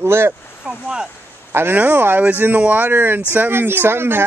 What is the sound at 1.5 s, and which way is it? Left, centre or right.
Speech, right.